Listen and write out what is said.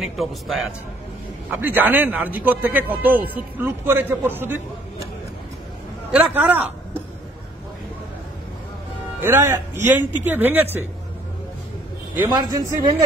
অবস্থায় আছে। আপনি জানেন আরজিকর থেকে কত ওষুধ লুট করেছে পরশুদিন? এরা কারা? এরা ইএনটিকে ভেঙেছে, এমার্জেন্সি ভেঙেছে।